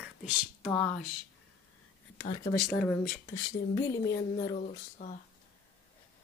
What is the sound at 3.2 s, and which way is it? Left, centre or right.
Speech, centre.